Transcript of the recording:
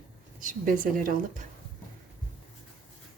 Şimdi bezeleri alıp